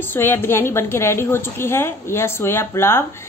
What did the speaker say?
सोया बिरयानी बनके रेडी हो चुकी है, यह सोया पुलाव।